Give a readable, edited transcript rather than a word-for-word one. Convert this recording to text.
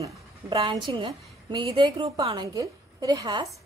Branching methyl group ആണെങ്കിൽ it has.